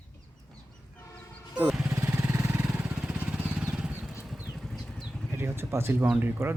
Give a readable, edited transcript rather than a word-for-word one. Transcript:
এটি হচ্ছে পাঁচিল বাউন্ডারি করা।